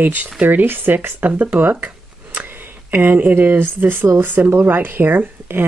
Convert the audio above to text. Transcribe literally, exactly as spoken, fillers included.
Page thirty-six of the book, and it is this little symbol right here.